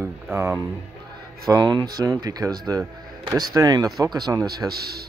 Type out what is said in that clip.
phone soon, because this thing, the focus on this has